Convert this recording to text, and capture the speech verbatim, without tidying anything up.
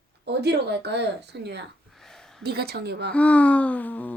어디로 갈까요, 선유야? 네가 정해봐. 아...